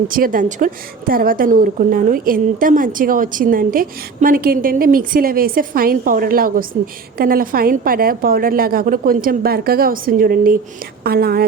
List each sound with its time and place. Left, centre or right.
0.1 s a woman's voice: right